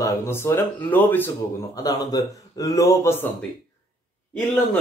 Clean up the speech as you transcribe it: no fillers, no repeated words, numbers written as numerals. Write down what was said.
സ്വരം ലോപിച്ചു പോകുന്നു. അതാണത് ലോപസന്ധി. ഇല്ലെന്ന്.